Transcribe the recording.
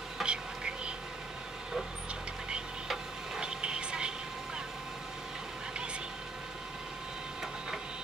क्षमा करिए, किंतु बताइए कि ऐसा ही होगा, होगा कैसे?